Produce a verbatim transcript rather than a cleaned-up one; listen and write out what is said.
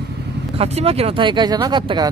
勝ち負けの大会じゃなかったから。